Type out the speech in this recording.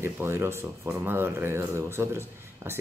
Poderoso formado alrededor de vosotros.